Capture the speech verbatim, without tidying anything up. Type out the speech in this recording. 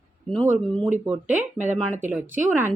இன்னும் ஒரு மூடி போட்டு மிதமான தீயில வச்சு ஒரு அஞ்சு.